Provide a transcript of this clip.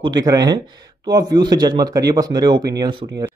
दिख रहे हैं, तो आप व्यू से जज मत करिए, बस मेरे ओपिनियन सुनिए।